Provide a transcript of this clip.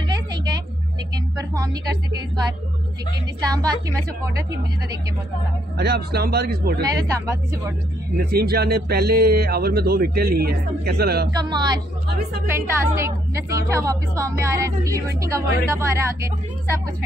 Always नहीं गए, लेकिन परफॉर्म नहीं कर सके इस बार। लेकिन इस्लामाबाद की मैं सपोर्टर थी, मुझे तो देख के बहुत मजा आया। अच्छा, आप इस्लामाबाद की सपोर्टर? मैं इस्लामाबाद की सपोर्टर थी। नसीम शाह ने पहले ओवर में 2 विकेटें ली हैं, कैसा लगा? कमाल, फैंटास्टिक। नसीम शाह वापस फॉर्म में आ रहा है, T20 का वर्ल्ड कप आ रहा है आगे, सब कुछ।